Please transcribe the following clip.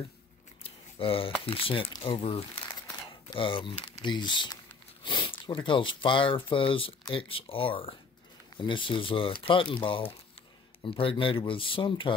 He sent over these, it's what he calls FireFuzz XR. And this is a cotton ball impregnated with some type.